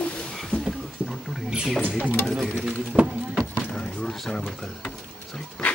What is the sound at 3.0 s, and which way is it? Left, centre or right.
Speech, right.